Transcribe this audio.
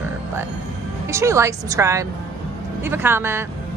But make sure you like, subscribe, leave a comment.